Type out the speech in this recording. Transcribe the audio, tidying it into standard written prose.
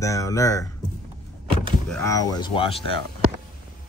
Down there that always washed out.